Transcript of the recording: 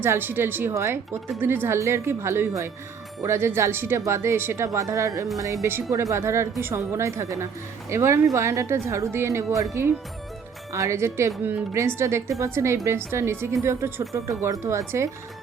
জালসি টালসি হয়, প্রত্যেক দিনই ঝাড়লে আর কি ভালোই হয়। ওরা যে জালসিটা বাঁধে সেটা বাঁধার আর মানে বেশি করে বাঁধার আর কি সম্ভাবনাই থাকে না। এবার আমি বারান্দাটা ঝাড়ু দিয়ে নেবো আর কি। আর এই যে ব্রেঞ্চটা দেখতে পাচ্ছেন, এই ব্রেঞ্চটার নিচে কিন্তু একটা ছোট্ট একটা গর্ত আছে।